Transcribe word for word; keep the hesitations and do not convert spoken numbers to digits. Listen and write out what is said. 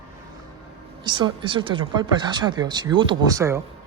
있어, 있을 때 좀 빨리빨리 하셔야 돼요. 지금 이것도 못 사요.